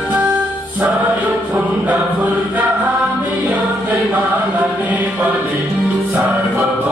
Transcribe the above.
सयौं थुङ्गा फुलका हामी एउटै माला नेपाली।